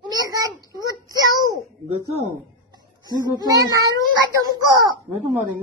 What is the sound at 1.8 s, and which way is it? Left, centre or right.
A child's voice, right.